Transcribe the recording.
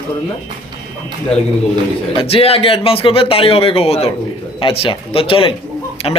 করেন না, তাহলে কিন্তু কবুতর মিস হয়ে যাবে। যে আগে অ্যাডভান্স করবে তারই হবে কবুতর। আচ্ছা, তো চলেন আমরা।